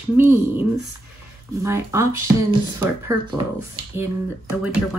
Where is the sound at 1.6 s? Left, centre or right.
Centre.